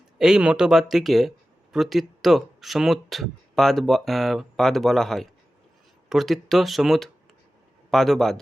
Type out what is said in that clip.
এই মতবাদটিকে প্রতীত্য সমুৎপাদ বলা হয়। প্রতীত্য সমুৎপাদবাদ।